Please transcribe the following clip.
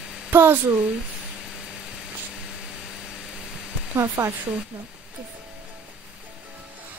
Puzzles. 5, sure, no.